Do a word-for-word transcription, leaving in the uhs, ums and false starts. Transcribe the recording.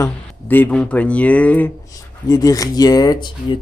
Des bons paniers, il y a des rillettes, il y a